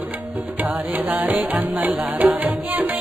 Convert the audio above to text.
రారే రారే అన్నల్లారా.